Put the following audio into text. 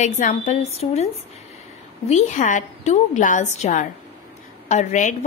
Example, students, we had two glass jar, a red